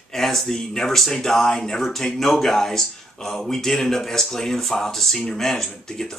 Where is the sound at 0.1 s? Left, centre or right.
Centre.